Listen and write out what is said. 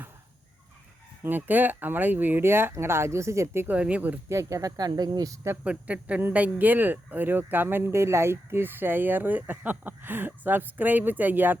നിങ്ങൾക്ക് നമ്മളെ ഈ വീഡിയോ നിങ്ങളുടെ ആജൂസ് ചെത്തിക്കോരി വൃത്തിയാക്കിയതൊക്കെ കണ്ടെങ്കിൽ ഇഷ്ടപ്പെട്ടിട്ടുണ്ടെങ്കിൽ ഒരു comment, like, share, subscribe ചെയ്യുക.